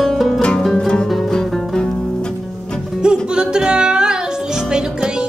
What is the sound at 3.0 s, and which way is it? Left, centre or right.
Music, centre.